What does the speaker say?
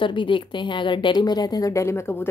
भी देखते हैं। अगर दिल्ली में रहते हैं तो दिल्ली में कबूतर।